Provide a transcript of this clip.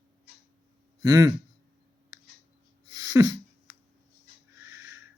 হুম।